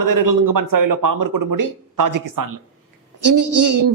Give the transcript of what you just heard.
മലനിരകൾ നിങ്ങൾക്ക് മനസ്സിലായല്ലോ, പാമിർ കൊടുമുടി താജിക്കിസ്ഥാനിൽ. ഇനി ഈ